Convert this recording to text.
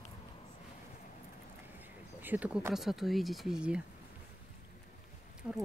Еще такую красоту видеть везде.